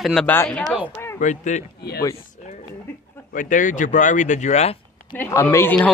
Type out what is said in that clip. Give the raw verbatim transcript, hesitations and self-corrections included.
In the back. Right there. Yes, Wait. Right there, Jabari the giraffe. Amazing.